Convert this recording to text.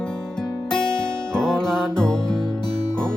ทรนงของ